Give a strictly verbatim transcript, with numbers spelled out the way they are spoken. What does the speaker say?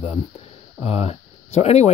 Them. Uh, so anyway.